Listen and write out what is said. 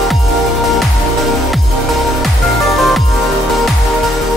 (no speech)